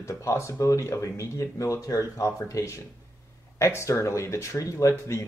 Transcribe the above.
The possibility of immediate military confrontation. Externally, the treaty led to the